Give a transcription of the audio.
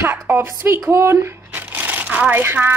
Pack of sweet corn. I have.